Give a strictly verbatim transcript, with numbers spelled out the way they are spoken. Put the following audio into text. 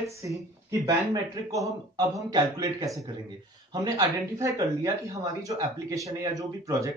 Let's see कि bang matric को हम अब हम कैलकुलेट कैसे करेंगे। हमने आइडेंटिफाई कर लिया कि हमारी जो एप्लीकेशन है या जो भी प्रोजेक्ट।